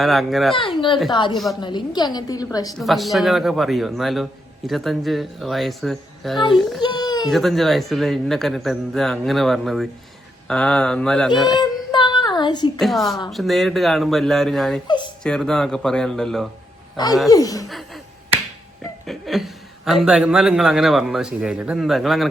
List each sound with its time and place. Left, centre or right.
0.0 s a man's voice: centre
0.5 s a woman's voice: centre
2.8 s a man's voice: centre
6.8 s baby cry: centre
7.3 s a man's voice: centre
11.6 s a sound: centre
12.8 s a man's voice: centre
14.8 s speech: centre
15.2 s a man's voice: centre
17.7 s a sound: centre
19.0 s a man's voice: centre